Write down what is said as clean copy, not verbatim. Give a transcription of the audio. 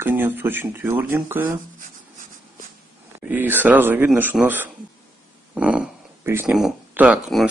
Конец очень тверденькая. И сразу видно, что у нас... Пересниму. Так, ну.